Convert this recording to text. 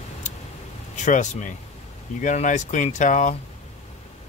Trust me, you got a nice clean towel.